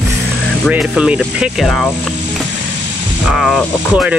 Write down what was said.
Ready for me to pick it off. According